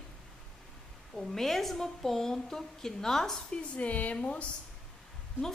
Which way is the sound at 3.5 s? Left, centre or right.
Left.